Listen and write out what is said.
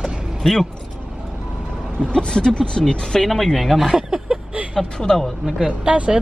哎呦，你不吃就不吃，你飞那么远干嘛？它吐到我那个。大舌。